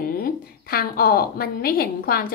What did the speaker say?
ทางออกมันไม่เห็นความ